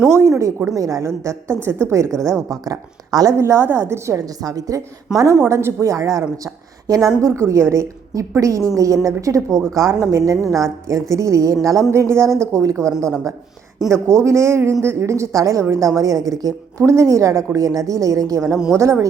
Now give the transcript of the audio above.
நோயினுடைய கொடுமையினாலும் தத்தன் செத்து போயிருக்கிறத அவ பார்க்குறான். அளவில்லாத அதிர்ச்சி அடைஞ்ச சாவித்திரி மனம் உடஞ்சு போய் அழ ஆரம்பிச்சான். என் அன்பிற்குரியவரே, இப்படி நீங்கள் என்னை விட்டுட்டு போக காரணம் என்னன்னு எனக்கு தெரியலையே. நலம் வேண்டிதானே இந்த கோவிலுக்கு வந்தோம் நம்ம. இந்த கோவிலே இடிஞ்சு தலையில் விழுந்த மாதிரி எனக்கு இருக்கே. புனித நீராடக்கூடிய நதியில் இறங்கியவனை முதல்ல.